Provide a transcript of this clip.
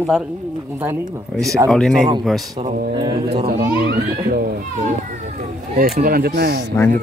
Tarik ngenteni lho. Wis oline iku, Bos. Corong. Corong. Lho. Sebentar lanjut nah. Lanjut.